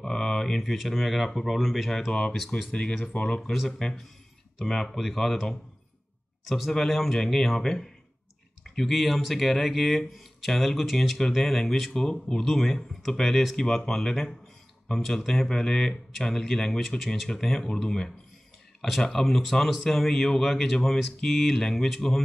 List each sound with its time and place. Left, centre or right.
0.0 s speech: centre
2.7 s speech: left
3.5 s a man's voice: centre